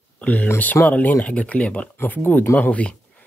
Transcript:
المسمار اللي هنا حق ال caliper مفقود، ما هو فيه.